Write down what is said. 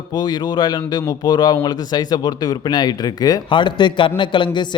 பூ 20 ரூபாயிலிருந்து 30 ரூபா உங்களுக்கு சைஸை பொறுத்து விற்பனை ஆகிட்டு இருக்கு. அடுத்து கருணக்கிழங்கு.